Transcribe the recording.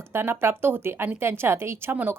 भक्तांना प्राप्त होते आणि त्यांच्या त्या इच्छा.